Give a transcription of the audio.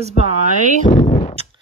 Is by.